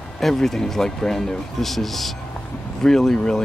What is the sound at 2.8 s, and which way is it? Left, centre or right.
Speech, centre.